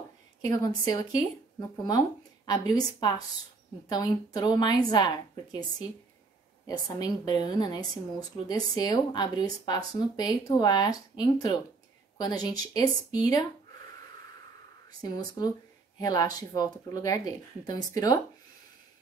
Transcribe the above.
O que que aconteceu aqui no pulmão? Abriu espaço, então entrou mais ar, porque essa membrana, né, esse músculo desceu, abriu espaço no peito, o ar entrou. Quando a gente expira, esse músculo relaxa e volta para o lugar dele. Então, inspirou?